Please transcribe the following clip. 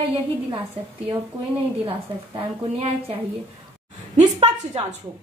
यही दिला सकती है और कोई नहीं दिला सकता। हमको न्याय चाहिए। निष्पक्ष जांच हो।